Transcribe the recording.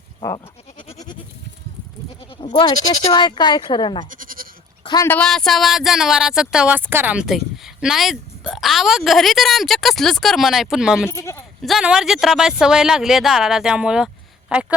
हो का? गोळक्याशिवाय काय खरं नाही. खांडवा असावा जनावराचा तवास करामतय नाही. आव घरी तर आमच्या कसलंच कर्म नाही. पुन्हा म्हणते जनावर जित्राबाई सवय लागली आहे दाराला, त्यामुळं काय.